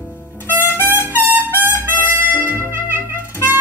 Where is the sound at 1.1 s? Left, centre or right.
Right.